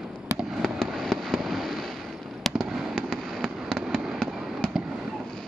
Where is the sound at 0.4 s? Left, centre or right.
Centre.